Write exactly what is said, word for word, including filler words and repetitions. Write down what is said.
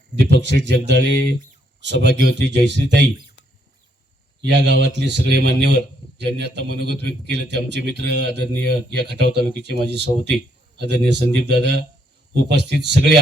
दीपक शेठ जगदाळे, सौभाग्यवती जयश्रीताई, या गावातले सगळे मान्यवर, ज्यांनी आता मनोगत व्यक्त केलं ते आमचे मित्र आदरणीय या खटाव तालुक्याचे माजी सभापती आदरणीय संदीप दादा, उपस्थित सगळे.